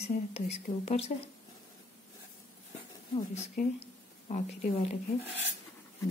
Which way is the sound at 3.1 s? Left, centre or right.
Left.